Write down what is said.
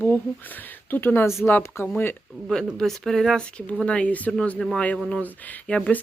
Богу. Тут у нас лапка, ми без перев'язки, бо вона її все одно знімає, воно я без.